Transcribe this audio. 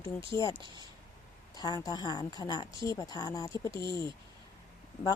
ตึงเครียด ทางทหารขณะที่ประธานาธิบดี